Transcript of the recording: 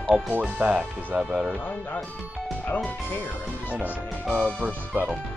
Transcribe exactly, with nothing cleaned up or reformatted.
I'll pull it back. Is that better? I, I, I don't care. I'm just I know. saying. Uh, versus battle.